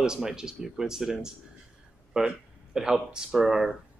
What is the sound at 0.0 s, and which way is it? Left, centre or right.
Speech, centre.